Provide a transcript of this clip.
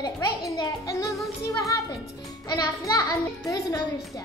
Put it right in there, and then let's see what happens. And after that, there's another step.